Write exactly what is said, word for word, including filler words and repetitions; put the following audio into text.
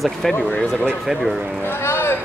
Like February. It was like late February when we went.